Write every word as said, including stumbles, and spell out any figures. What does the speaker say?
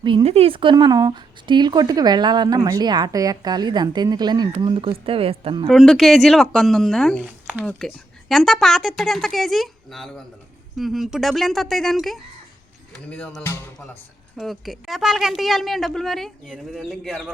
బిందె తీసుకొని మనం స్టీల్ కొట్టుకు వెళ్ళాలన్నా మళ్ళీ ఆటో ఎక్కాలి. ఇదంతా ఎందుకులని ఇంటి ముందుకు వస్తే వేస్తున్నా. రెండు కేజీలు ఒక్క వంద ఉందా? ఓకే. ఎంత పాత ఇత్తడి ఎంత కేజీ? నాలుగు వందలు. మ్మ్. ఇప్పుడు డబ్బులు ఎంత వస్తాయి దానికి? ఎనిమిది వందల నలభై రూపాయలు వస్తాయి. ఓకే. దీపాలకి ఎంత ఇవ్వాలి మేము డబ్బులు మరి? ఎనిమిది వందలకి.